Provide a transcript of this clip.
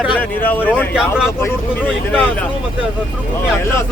ನೀರಾವರಿ drone camera ಹಾಕೊಂಡು ಹುಡುಕಿದ್ರು ಇಂಥ ಹಸಿರು ಮತ್ತೆ ಹಸಿರು ಭೂಮಿ. ಎಲ್ಲ.